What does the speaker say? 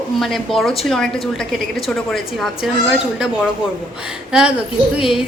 মানে বড় ছিল অনেকটা, চুলটা কেটে কেটে ছোট করেছি, ভাবছিলাম এবার চুলটা বড় করবো, হ্যাঁ তো কিন্তু এই।